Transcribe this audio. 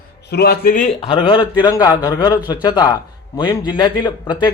सुरू असलेली हर घर तिरंगा घर घर स्वच्छता मोहीम जिल्ह्यातील प्रत्येक.